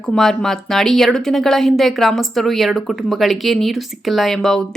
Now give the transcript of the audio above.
ಕುಮಾರ್ ಮಾತನಾಡಿ, 2 ದಿನಗಳ ಹಿಂದೆ ಗ್ರಾಮಸ್ಥರು ಎರಡು ಕುಟುಂಬಗಳಿಗೆ ನೀರು ಸಿಕ್ಕಿಲ್ಲ ಎಂಬ.